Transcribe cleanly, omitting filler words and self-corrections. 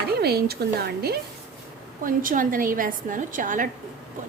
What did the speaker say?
వేయించుకుందామండి. కొంచెం అంత నెయ్యి వేస్తున్నాను, చాలా.